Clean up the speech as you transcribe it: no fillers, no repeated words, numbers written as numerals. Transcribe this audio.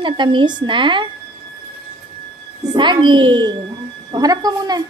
Natamis na saging. O, harap ka muna.